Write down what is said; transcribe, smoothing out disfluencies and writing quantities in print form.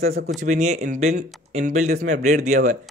ऐसा कुछ भी नहीं है, इनबिल्ट इसमें अपडेट दिया हुआ है।